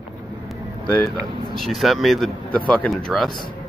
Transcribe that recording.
She sent me the fucking address.